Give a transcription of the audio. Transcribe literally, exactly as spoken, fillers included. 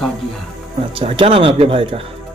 दिया। अच्छा, क्या नाम है आपके भाई का?